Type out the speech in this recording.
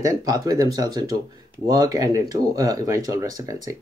Then pathway themselves into work and into eventual residency.